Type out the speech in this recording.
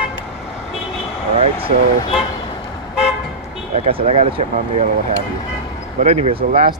All right, so like I said, I gotta check my mail or what have you. But anyways, the last